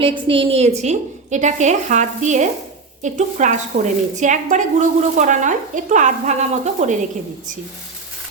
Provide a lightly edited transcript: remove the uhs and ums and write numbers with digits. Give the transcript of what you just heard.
Flakes নিয়ে নিয়েছি, এটাকে হাত দিয়ে একটু ক্রাশ করে নিচ্ছি, একবারে গুঁড়ো গুঁড়ো করা নয়, একটু আধ ভাঙা মতো করে রেখে দিচ্ছি।